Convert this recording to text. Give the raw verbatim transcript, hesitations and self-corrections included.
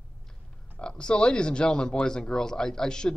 Uh, so, ladies and gentlemen, boys and girls, I, I should